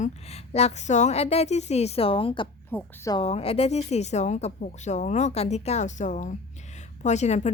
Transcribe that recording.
หลัก 2 แอดได้ที่ 42 กับ 62 แอดได้ที่ 42 กับ 62 นอกกันที่ 92 เพราะฉะนั้นเพิ่น